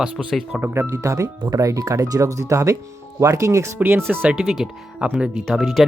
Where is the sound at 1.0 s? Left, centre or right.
Right.